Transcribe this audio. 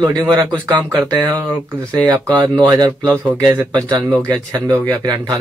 Loading वगैरह कुछ काम करते हैं और जैसे आपका 9000 प्लस हो गया, जैसे 95 हो गया, 96 हो गया, फिर 98।